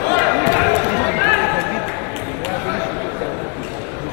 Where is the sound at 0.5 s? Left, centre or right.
Centre.